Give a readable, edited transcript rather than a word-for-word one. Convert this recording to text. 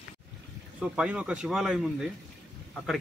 So పైన ఒక శివాలయం ఉంది, అక్కడికి.